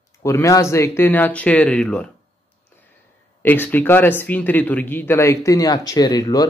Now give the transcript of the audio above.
Urmează Ectenia Cererilor. Explicarea Sfintei Liturghii de la Ectenia Cererilor.